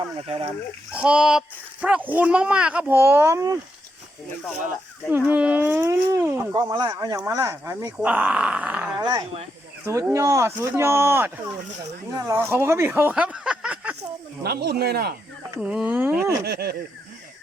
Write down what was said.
ขอบพระคุณมากๆ ครับผม อื้อหือ เอากล้องมาแล้ว เอาอย่างมาแล้ว ให้มีคน อะไร สุดยอด สุดยอด นั่นเหรอ ขอบคุณครับพี่เขาครับ น้ำอุ่นเลยนะ อืม